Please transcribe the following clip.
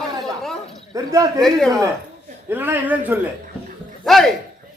தெரிஞ்சா தெரியும் சொல்லு, இல்லைன்னா இல்லைன்னு சொல்லு. ஏய்.